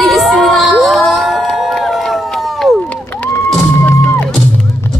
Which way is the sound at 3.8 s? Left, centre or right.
Left.